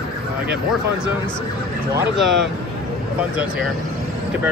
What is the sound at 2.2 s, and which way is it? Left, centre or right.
Speech, centre.